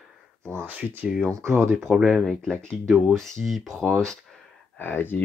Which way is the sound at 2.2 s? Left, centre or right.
Centre.